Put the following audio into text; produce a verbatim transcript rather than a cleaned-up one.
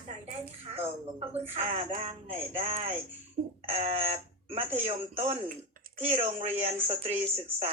หน่อยได้ไหมคะ ขอบคุณค่ะ อ่าได้ได้ เอ่อมัธยมต้นที่โรงเรียนสตรีศึกษา